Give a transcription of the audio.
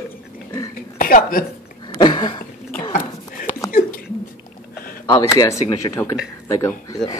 Got this. Obviously, I have a signature token. Lego. Is it?